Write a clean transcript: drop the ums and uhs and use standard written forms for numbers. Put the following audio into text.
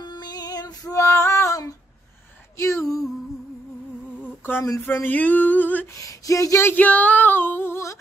Coming from you, coming from you, yeah, yeah, you.